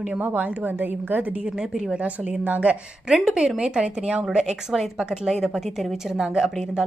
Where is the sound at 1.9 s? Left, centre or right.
Right.